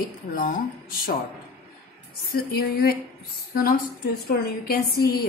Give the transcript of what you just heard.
Long, short. So now student, you can see.